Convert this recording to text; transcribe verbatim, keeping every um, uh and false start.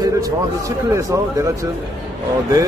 정확히 체크를 해서 내가 지금 어, 내.